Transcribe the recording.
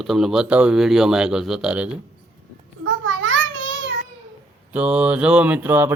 તમને બતાવું વિડીયોમાં આગળ જોતા રહેજો. તો જુઓ મિત્રો, આપણે.